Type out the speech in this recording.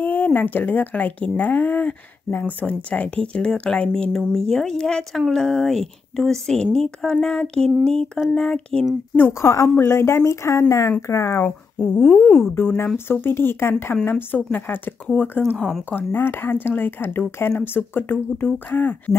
นางจะเลือกอะไรกินนะ นางสนใจที่จะเลือกอะไรเมนูมีเยอะแยะจังเลย ดูสินี่ก็น่ากินนี่ก็น่ากิน หนูขอเอาหมดเลยได้ไหมคะนางกล่าวอู้ดูน้ำซุปวิธีการทำน้ำซุปนะคะ จะคั่วเครื่องหอมก่อนน่าทานจังเลยค่ะ ดูแค่น้ำซุปก็ดูค่ะ